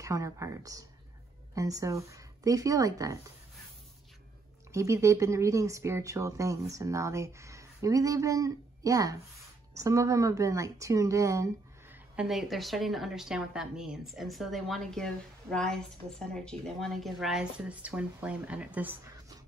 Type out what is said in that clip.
Counterpart. And so they feel like that. Maybe they've been reading spiritual things and now maybe they've been, yeah, some of them have been like tuned in and they're starting to understand what that means. And so they want to give rise to this energy. They want to give rise to this twin flame, this